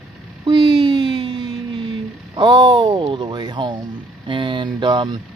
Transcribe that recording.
Whee! All the way home. And